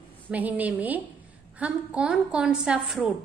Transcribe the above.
महीने में हम कौन कौन सा फ्रूट।